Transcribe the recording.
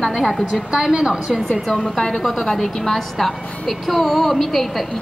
710回目の春節を迎えることができました。で、今日見ていた。